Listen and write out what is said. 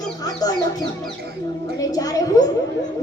ખાતોય નથી. અને જ્યારે હું